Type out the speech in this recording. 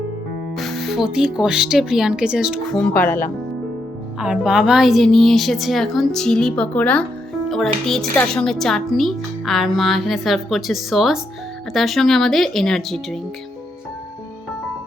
অতি কষ্টে প্রিয়ানকে জাস্ট ঘুম পাড়ালাম। আর বাবা এই যে নিয়ে এসেছে এখন চিলি পকোড়া, ওরা দিয়েছে তার সঙ্গে চাটনি, আর মা এখানে সার্ভ করছে সস, আর তার সঙ্গে আমাদের এনার্জি ড্রিঙ্ক।